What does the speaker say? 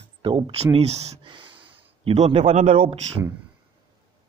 The option is you don't have another option.